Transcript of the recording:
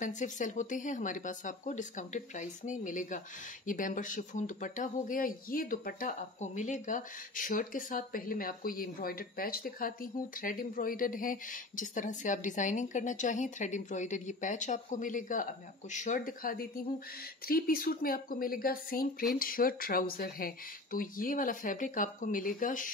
Expensive cell होते हैं, हमारे पास आपको डिस्काउंटेड प्राइस में मिलेगा। ये बैम्बर शिफॉन दुपट्टा हो गया। ये दुपट्टा आपको मिलेगा शर्ट के साथ। पहले मैं आपको ये एम्ब्रॉयडर्ड पैच दिखाती हूँ। थ्रेड एम्ब्रॉयडर्ड है, जिस तरह से आप डिजाइनिंग करना चाहें थ्रेड एम्ब्रॉयडर्ड ये पैच आपको मिलेगा। अब मैं आपको शर्ट दिखा देती हूँ। 3 पीस सूट में आपको मिलेगा, same print shirt trouser है। तो ये वाला फैब्रिक आपको मिलेगा।